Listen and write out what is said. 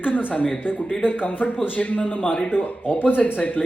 സമയത്ത് കുട്ടിയുടെ കംഫർട്ട് പൊസിഷനിൽ നിന്ന് മാറിയിട്ട് ഓപ്പോസിറ്റ് സൈഡിലേക്ക്.